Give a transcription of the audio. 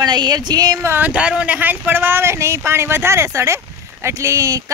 પણ એ જેમ અંધારું ને હાંજ પડવા આવે ને એ પાણી વધારે સડે, એટલે.